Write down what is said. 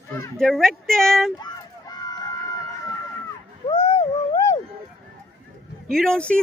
Direct them. Woo, woo, woo. You don't see.